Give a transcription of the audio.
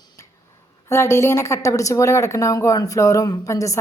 അത് അടിയിൽ ഇങ്ങനെ കട്ട പിടിച്ച പോലെ കിടക്കുന്നുണ്ടാവും കോൺഫ്ലോറും പഞ്ചസാര.